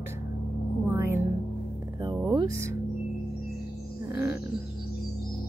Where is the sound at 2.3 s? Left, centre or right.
Centre.